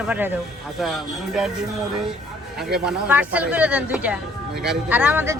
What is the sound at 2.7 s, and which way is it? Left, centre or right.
A man's voice, centre.